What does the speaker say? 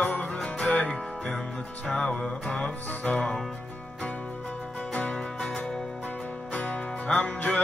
A day in the Tower of Song. I'm just.